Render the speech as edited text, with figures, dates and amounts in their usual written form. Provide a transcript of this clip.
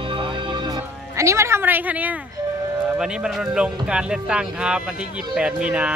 อันนี้มาทำอะไรคะเนี่ย วันนี้มันลงการเลือกตั้งครับวันที่ 28 มีนา